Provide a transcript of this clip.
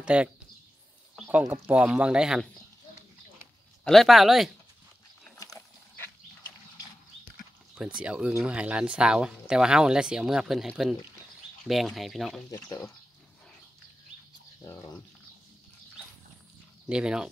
แต่ของกระป๋อมวังได้หัน เอาเลยป้า เอาเลย เพิ่นสิเอาอึ่งมาให้หลานสาว แต่ว่าเฮาแหละสิเอาเมือเพิ่น ให้เพิ่นแบ่งให้พี่น้อง จักโต สอง เด้พี่น้อง